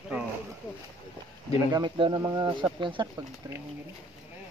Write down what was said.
Oo. Ginagamit daw ng mga SAP yan, sir, pag training nila.